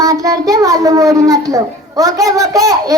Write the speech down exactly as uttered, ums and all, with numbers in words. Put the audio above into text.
మాట్లాడితే వాళ్ళు ఓడినట్లు. Okay okay.